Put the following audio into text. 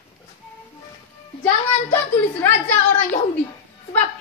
Jangan Tuhan tulis Raja orang Yahudi, sebab